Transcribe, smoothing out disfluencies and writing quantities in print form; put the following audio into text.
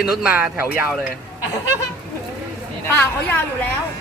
นุชมาแถวยาวเลย เปล่าเขายาวอยู่แล้ว